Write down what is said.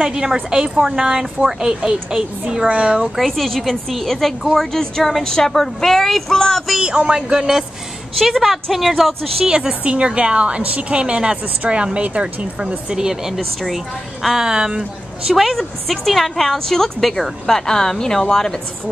ID number is A4948880. Graycee, as you can see, is a gorgeous German Shepherd, very fluffy. Oh my goodness. She's about 10 years old, so she is a senior gal, and she came in as a stray on May 13th from the City of Industry. She weighs 69 pounds. She looks bigger, but you know, a lot of it's